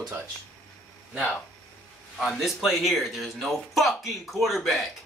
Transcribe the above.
Touch. Now, on this play here, there's no fucking quarterback.